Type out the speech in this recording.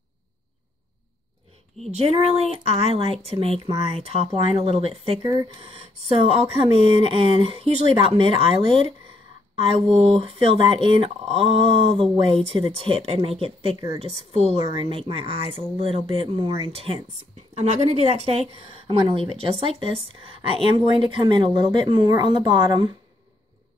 Generally, I like to make my top line a little bit thicker, so I'll come in and usually about mid-eyelid, I will fill that in all the way to the tip and make it thicker, just fuller, and make my eyes a little bit more intense. I'm not going to do that today. I'm going to leave it just like this. I am going to come in a little bit more on the bottom.